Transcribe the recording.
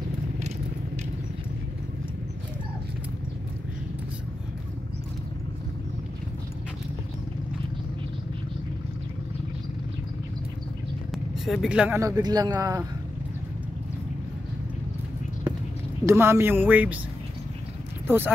So biglang dumami yung waves. Tapos.